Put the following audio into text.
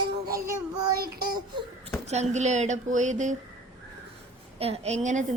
ചങ്കില എവിടെ പോയത്? എങ്ങനെ?